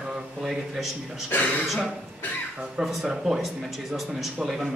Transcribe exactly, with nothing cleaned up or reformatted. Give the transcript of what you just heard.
Kolege Krešimira Školjevića, profesora povijesti, znači iz osnovne škole Ivan.